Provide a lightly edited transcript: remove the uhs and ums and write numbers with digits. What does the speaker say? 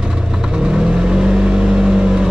(no speech)